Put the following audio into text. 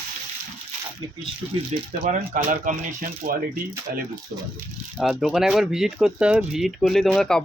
আপনি piece two piece দেখতে পারেন, colour combination, quality, তাহলে বুঝতে পারবেন। আর দোকানে একবার ভিজিট করতে হবে, ভিজিট করলেই তোমরা কাপড়।